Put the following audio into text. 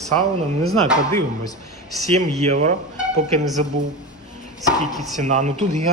Сауна, не знаю, подивимось. 7 євро, поки не забув, скільки ціна. Ну тут.